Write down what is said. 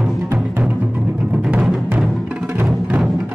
(no speech)